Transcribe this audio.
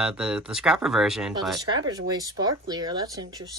the Scrapper version. But the Scrapper's way sparklier. That's interesting.